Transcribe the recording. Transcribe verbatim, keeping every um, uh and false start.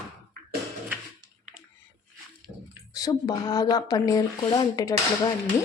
So బాగా పన్నీర్ కూడా అంటేటట్లుగా అన్నీ.